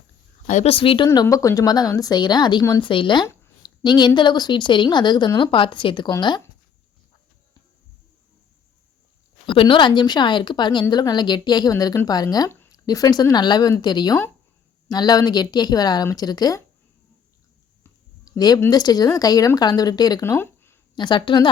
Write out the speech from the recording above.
அதுக்கப்புறம் ஸ்வீட் வந்து ரொம்ப கொஞ்சமாக தான் வந்து செய்கிறேன், அதிகமாக வந்து செய்யலை. நீங்கள் எந்த அளவுக்கு ஸ்வீட் செய்கிறீங்களோ அதுக்கு தகுந்த மாதிரி பார்த்து சேர்த்துக்கோங்க. இப்போ இன்னொரு 5 நிமிஷம் ஆயிருக்கு பாருங்கள், எந்த அளவுக்கு நல்லா கெட்டியாகி வந்திருக்குன்னு பாருங்கள். டிஃப்ரென்ஸ் வந்து நல்லாவே வந்து தெரியும். நல்லா வந்து கெட்டியாகி வர ஆரம்பிச்சிருக்கு. இதே இந்த ஸ்டேஜில் வந்து கைவிடாமல் கலந்து விட்டுக்கிட்டே இருக்கணும். நான் சட்டுன்னு வந்து.